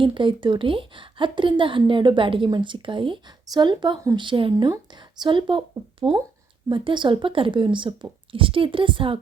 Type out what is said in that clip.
ತೆಂಗಿನಕಾಯಿ ತುರಿ, 10ರಿಂದ 12 ಬ್ಯಾಡಗಿ ಮೆಣಸಿನ್ಕಾಯಿ, ಸ್ವಲ್ಪ ಹುಣಸೆಹಣ್ಣು, ಸ್ವಲ್ಪ ಉಪ್ಪು ಮತ್ತು ಸ್ವಲ್ಪ ಕರಿಬೇವಿನ ಸೊಪ್ಪು, ಇಷ್ಟಿದ್ದರೆ ಸಾಕು.